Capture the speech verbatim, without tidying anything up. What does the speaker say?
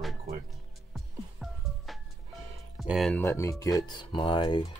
Right quick. And let me get my